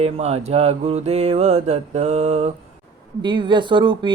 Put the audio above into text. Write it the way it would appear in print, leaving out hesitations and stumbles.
माझ्या गुरुदेव दत्त. दिव्य स्वरूपी.